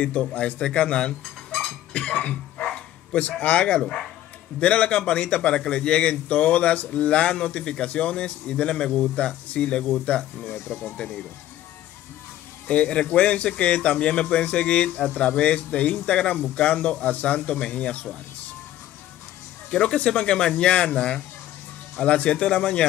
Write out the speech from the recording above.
A este canal, pues hágalo. Denle a la campanita para que le lleguen todas las notificaciones y denle me gusta si le gusta nuestro contenido. Recuérdense que también me pueden seguir a través de Instagram buscando a Santo Mejía Suárez. Quiero que sepan que mañana a las 7 de la mañana.